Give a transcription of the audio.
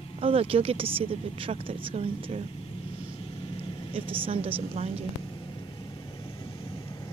Oh, look, you'll get to see the big truck that's going through. If the sun doesn't blind you.